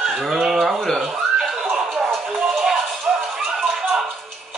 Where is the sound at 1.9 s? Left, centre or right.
Centre.